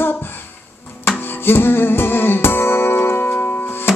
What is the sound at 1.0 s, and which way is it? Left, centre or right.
Music, left.